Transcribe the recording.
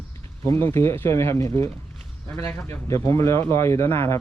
ผมต้องถือช่วยไหมครับเนี่ยหรือ ไม่เป็นไรครับเดี๋ยวผม เดี๋ยวผมรออยู่ด้านหน้านะครับ